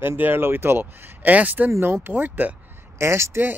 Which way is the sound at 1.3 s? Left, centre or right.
Right.